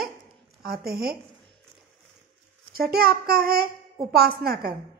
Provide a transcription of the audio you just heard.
आते हैं। छठे आपका है उपासना कर्म।